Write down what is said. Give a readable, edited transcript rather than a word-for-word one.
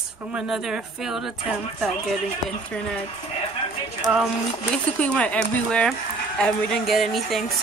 From another failed attempt at getting internet. We basically went everywhere and we didn't get anything.